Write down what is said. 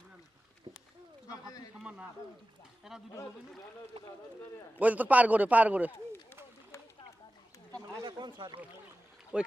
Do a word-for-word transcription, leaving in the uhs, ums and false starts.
ওই তো পার করে পার করে। ওই।